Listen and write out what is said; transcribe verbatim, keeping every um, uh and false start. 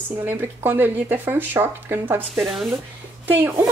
Assim, eu lembro que quando eu li até foi um choque, porque eu não estava esperando. Tem uma